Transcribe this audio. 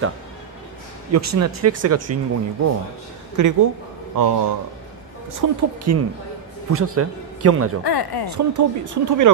역시나 티렉스가 주인공이고, 그리고 손톱 긴 보셨어요? 기억나죠? 네, 네. 손톱이라고.